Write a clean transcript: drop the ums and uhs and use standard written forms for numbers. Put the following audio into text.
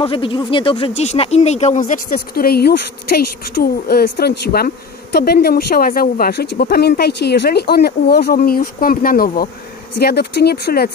Może być równie dobrze gdzieś na innej gałązeczce, z której już część pszczół strąciłam. To będę musiała zauważyć, bo pamiętajcie, jeżeli one ułożą mi już kłąb na nowo, zwiadowczynie przylecą.